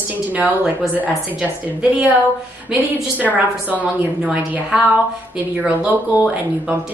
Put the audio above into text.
To know, like, was it a suggested video? Maybe you've just been around for so long you have no idea how. Maybe you're a local and you bumped